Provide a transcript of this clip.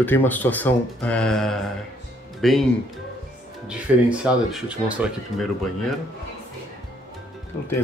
Eu tenho uma situação bem diferenciada. Deixa eu te mostrar aqui primeiro o banheiro. Então tem